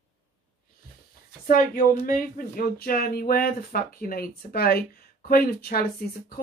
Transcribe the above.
So your movement, your journey, where the fuck you need to be. Queen of Chalices, of course.